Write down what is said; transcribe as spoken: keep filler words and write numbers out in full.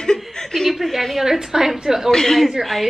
Can you pick any other time to organize your ice?